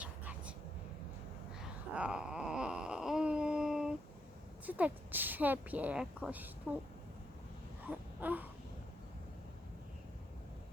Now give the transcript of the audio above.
Czekać. Co tak trzepie jakoś tu?